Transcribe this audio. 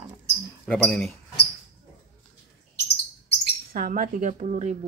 Berapa ini? Sama 30.000.